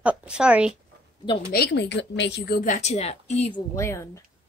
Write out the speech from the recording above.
Oh, sorry. Don't make me make you go back to that evil land.